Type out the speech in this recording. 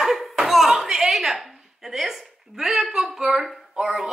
Nog die ene. Het is butter popcorn or.